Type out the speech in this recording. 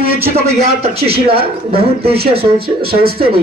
इच्छितो की या तक्षशिला बहुउद्देशीय संस्थेने.